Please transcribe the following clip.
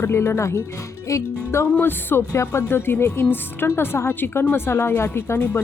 वापरलेलं नाही. एकदम सोप्या पद्धतीने इन्स्टंट असा हा चिकन मसाला या ठिकाणी.